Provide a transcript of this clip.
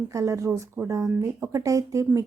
Colour rose కూడా ఉంది. ఒకటైతే.